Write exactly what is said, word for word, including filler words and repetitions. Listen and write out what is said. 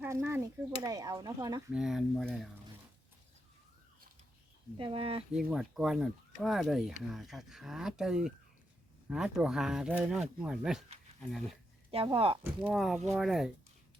ผ่านมานี่คือบ่ได้เอาเนาะพ่อเนาะ แม่นบ่ได้เอา แต่ว่า ที่งวดก่อนน่ะก็ได้หาคักหาใจหาตัวหาได้เนาะงวดนั้นอันนั้น จ้าพ่อ ว่าบ่ได้